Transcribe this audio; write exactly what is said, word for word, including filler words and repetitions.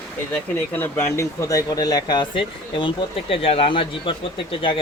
এই দেখেন, এখানে ব্র্যান্ডিং খোদাই করে লেখা আছে এবং প্রত্যেকটা যা রানার জিপার প্রত্যেকটা জায়গায়।